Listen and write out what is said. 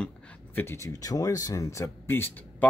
52 Toys, and it's a Beast.